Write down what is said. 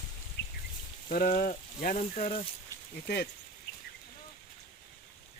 तर यानंतर इथेच.